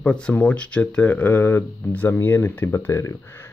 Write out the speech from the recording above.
Moći ćete zamijeniti bateriju.